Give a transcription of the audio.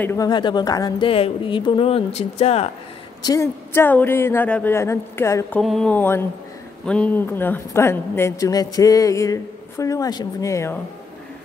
이런 거 하다 보니까 아는데 우리 이분은 진짜 진짜 우리나라보다는 공무원 문관 중에 제일 훌륭하신 분이에요.